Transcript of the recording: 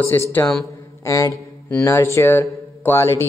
Ecosystem and nurture quality.